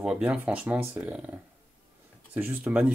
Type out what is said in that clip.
Voit bien, franchement, c'est juste magnifique.